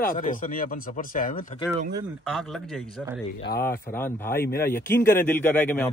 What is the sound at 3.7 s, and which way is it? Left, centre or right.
A man's voice, centre.